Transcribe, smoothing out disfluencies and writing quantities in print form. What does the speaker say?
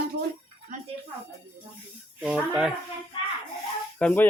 ພຸ້ນ มันสิเข้าไปอยู่ทางพุ้น โอ้ ไป คันบ่